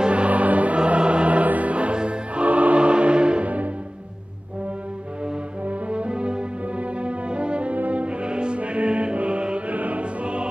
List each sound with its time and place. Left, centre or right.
0.0 s music: right
0.7 s music: right
3.4 s music: right
5.7 s brass instrument: right
7.7 s music: right